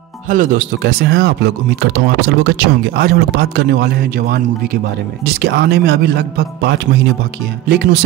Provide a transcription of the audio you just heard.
Hello दोस्तों, कैसे हैं आप लोग? उम्मीद करता हूं आप सब लोग अच्छे होंगे। आज हम लोग बात करने वाले हैं जवान मूवी के बारे में, जिसके आने में अभी लगभग 5 महीने बाकी हैं, लेकिन उससे